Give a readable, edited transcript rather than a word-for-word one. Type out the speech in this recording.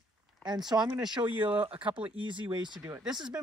And so I'm going to show you a couple of easy ways to do it. This has been